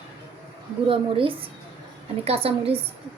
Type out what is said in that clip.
গুঁড়ো মরিচ, আমি কাঁচামরিচ।